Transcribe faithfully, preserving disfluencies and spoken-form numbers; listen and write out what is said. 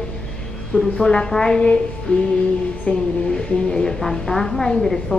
Cruzó la calle y, se ingre- y el fantasma ingresó.